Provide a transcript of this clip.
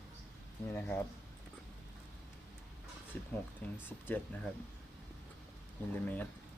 นี่นะครับ 16ถึง17 นะครับ มิลลิเมตร